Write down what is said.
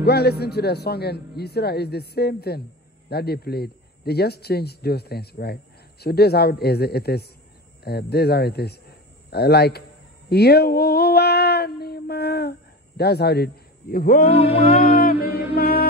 Go and listen to the song and you see that it's the same thing that they played. They just changed those things, right? So this is how it is. It is. This is how it is. Like, that's how it.